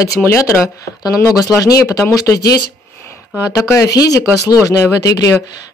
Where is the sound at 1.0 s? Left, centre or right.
Left.